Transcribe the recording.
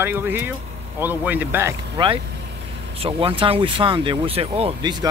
Over here, all the way in the back, right? So one time we found it, we said, oh, this guy.